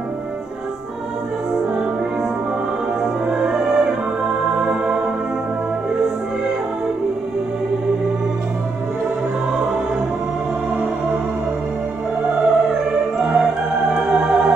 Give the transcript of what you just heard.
Just as the sun responds to the earth, you see I need, you know I love.